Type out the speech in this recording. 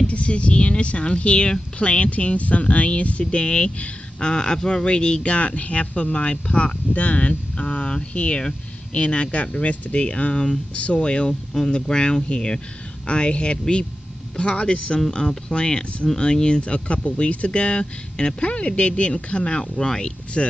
This is Eunice. I'm here planting some onions today. I've already got half of my pot done here, and I got the rest of the soil on the ground here. I had repotted some plants, some onions a couple weeks ago, and apparently they didn't come out right. So